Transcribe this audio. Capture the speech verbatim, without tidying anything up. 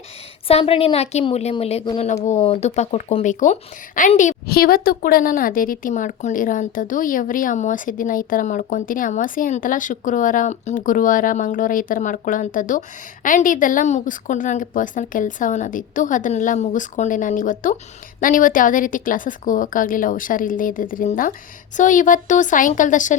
ಸಾಂಬ್ರಾಣಿನ ಹಾಕಿ ಮೂಲೆ ಮೂಲೆಗೂ ನಾವು ಧೂಪ ಕೊಟ್ಕೊಬೇಕು. ಆ್ಯಂಡ್ ಇವತ್ತು ಕೂಡ ನಾನು ಅದೇ ರೀತಿ ಮಾಡ್ಕೊಂಡಿರೋ ಅಂಥದ್ದು. ಎವ್ರಿ ಅಮಾವಾಸ್ಯೆ ದಿನ ಈ ಥರ ಮಾಡ್ಕೊತೀನಿ. ಅಮಾವಾಸ್ಯೆ ಅಂತಲ್ಲ, ಶುಕ್ರವಾರ, ಗುರುವಾರ, ಮಂಗಳವಾರ ಈ ಥರ ಮಾಡ್ಕೊಳ್ಳೋ ಅಂಥದ್ದು. ಆ್ಯಂಡ್ ಇದೆಲ್ಲ ಮುಗಿಸ್ಕೊಂಡ್ರೆ ನನಗೆ ಪರ್ಸ್ನಲ್ ಕೆಲಸ ಅನ್ನೋದಿತ್ತು, ಅದನ್ನೆಲ್ಲ ಮುಗಿಸ್ಕೊಂಡೆ ನಾನಿವತ್ತು. ನಾನಿವತ್ತು ಯಾವುದೇ ರೀತಿ ಕ್ಲಾಸಸ್ಗೆ ಹೋಗೋಕ್ಕಾಗಲಿಲ್ಲ ಹುಷಾರಿಲ್ಲದೆ ಇದ್ದಿದ್ದರಿಂದ. ಸೊ ಇವತ್ತು ಸಾಯಂಕಾಲದಷ್ಟರಲ್ಲಿ.